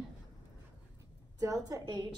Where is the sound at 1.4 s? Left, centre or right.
Right.